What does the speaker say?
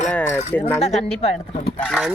சரி. நண்டு கண்டிப்பா எடுத்துட்டு வந்துட்டேன்.